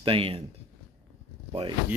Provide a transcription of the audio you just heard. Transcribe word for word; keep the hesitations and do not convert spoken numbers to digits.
Stand. Like,